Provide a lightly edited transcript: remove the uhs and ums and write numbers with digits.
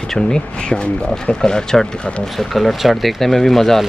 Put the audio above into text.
चुन्नी शानदार। उसका कलर चार्ट दिखाता हूँ sir, colour chart देखने में भी मज़ा आ।